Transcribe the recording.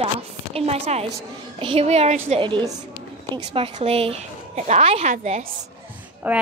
Stuff in my size. Here we are into the hoodies. Pink sparkly. I have this.